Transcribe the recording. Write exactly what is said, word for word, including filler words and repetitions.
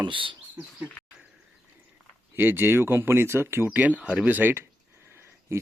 माणूस. हे जे यू कंपनीचं Q ten herbicide.